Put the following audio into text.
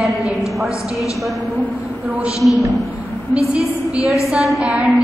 Lit, और stage पर खूब रोशनी है। Mrs Pearson and